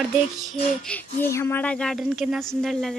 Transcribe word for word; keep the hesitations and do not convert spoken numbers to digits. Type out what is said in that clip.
और देखिए ये हमारा गार्डन कितना सुंदर लग।